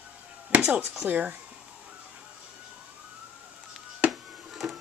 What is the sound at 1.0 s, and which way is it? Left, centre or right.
Speech, right.